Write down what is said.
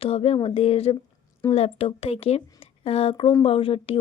হবে আমাদের ল্যাপটপ থেকে ক্রোম ব্রাউজারটি।